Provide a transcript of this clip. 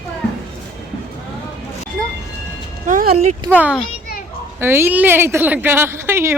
ಹಾಂ, ಅಲ್ಲಿಟ್ವಾ? ಇಲ್ಲೇ ಐತಲ್ಲಕ್ಕ. ಅಯ್ಯೋ.